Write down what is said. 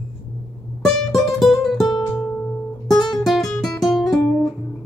(no speech)